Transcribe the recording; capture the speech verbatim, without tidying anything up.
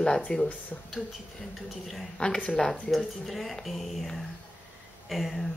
Sull'azigos? Tutti e tre, tutti e tre. Anche sull'azigos? Tutti e tre e... Eh,